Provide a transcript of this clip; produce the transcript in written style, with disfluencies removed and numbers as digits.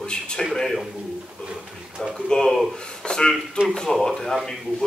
것이 최근의 연구들입니다. 그것을 뚫고서 대한민국은